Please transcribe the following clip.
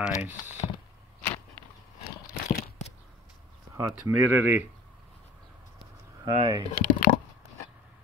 Nice. Hat mehrere. Hi.